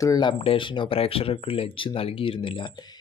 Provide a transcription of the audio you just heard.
അപ്ഡേഷനോ പ്രേക്ഷകർക്ക് ലച്ചു നൽകിയിരുന്നില്ല.